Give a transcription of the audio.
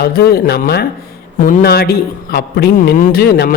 அதாவது நம்ம முன்னாடி அப்படின்னு நின்று நம்ம.